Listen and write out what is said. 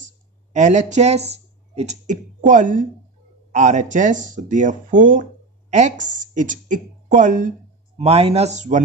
LHS is equal RHS, so therefore x is equal minus 1.